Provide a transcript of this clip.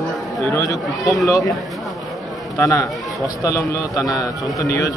ఈరోజు కుప్పంలో తన స్వస్థలంలో తన సొంత నియోజక